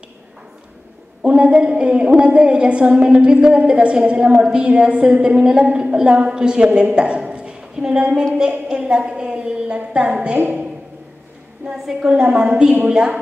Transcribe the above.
Unas de ellas son menos riesgo de alteraciones en la mordida, se determina la oclusión dental. Generalmente el lactante nace con la mandíbula.